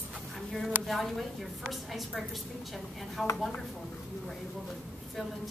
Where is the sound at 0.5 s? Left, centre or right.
Centre.